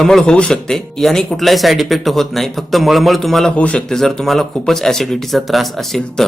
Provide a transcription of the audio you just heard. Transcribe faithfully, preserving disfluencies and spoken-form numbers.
मळमळ होऊ शकते, याने कुठलाही साईड इफेक्ट होत नाही, फक्त मळमळ तुम्हाला होऊ शकते जर तुम्हाला खूपच ॲसिडिटीचा त्रास असेल तर.